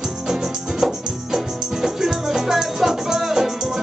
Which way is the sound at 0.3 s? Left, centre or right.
Centre.